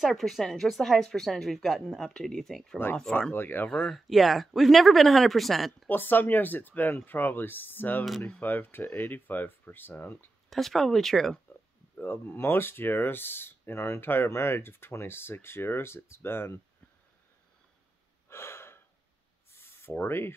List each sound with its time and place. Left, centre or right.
0.0 s speech: centre
3.3 s speech: left
3.9 s speech: centre
5.9 s speech: left
10.5 s speech: centre
12.0 s speech: left
18.3 s gasp: left
19.5 s owl: left